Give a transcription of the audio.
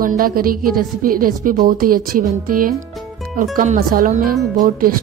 अंडा करी की रेसिपी बहुत ही अच्छी बनती है और कम मसालों में बहुत टेस्टी।